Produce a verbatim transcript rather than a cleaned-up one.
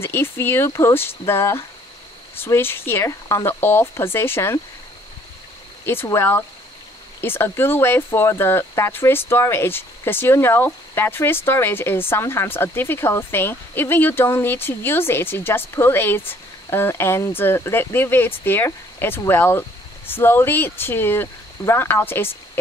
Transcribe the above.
If you push the switch here on the off position, it will it's a good way for the battery storage, because you know battery storage is sometimes a difficult thing. Even you don't need to use it, you just put it uh, and uh, leave it there. It will slowly to run out its